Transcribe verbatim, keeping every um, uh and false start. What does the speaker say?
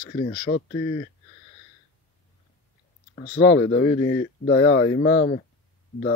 Screenshot i slali da vidi da ja imam, da.